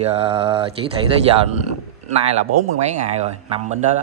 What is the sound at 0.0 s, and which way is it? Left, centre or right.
Speech, centre.